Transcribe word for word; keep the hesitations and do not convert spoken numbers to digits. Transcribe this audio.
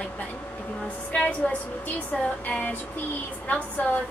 Like button. If you want to subscribe to us, you may do so as you please. And also, if